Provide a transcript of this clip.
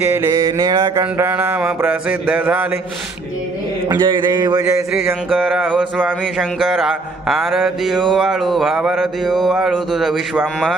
केले, निळकंठ नाम प्रसिद्ध झाले. जय देव जय श्री शंकरा हो स्वामी शंकरा, आरती ओ वाळू भावारती ओ वाळू तुझ विश्वांभरा.